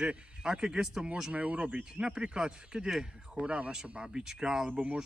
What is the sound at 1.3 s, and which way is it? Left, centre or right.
Speech, right.